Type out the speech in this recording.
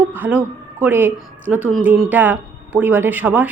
ভালো করে নতুন দিনটা পরিবারের সবার।